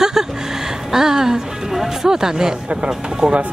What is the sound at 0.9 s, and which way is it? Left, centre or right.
A woman's voice, centre.